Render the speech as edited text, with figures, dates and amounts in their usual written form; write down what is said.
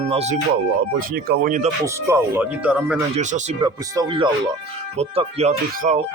Называла, больше никого не допускала, недаром менеджерша себя представляла. Вот так я отдыхал.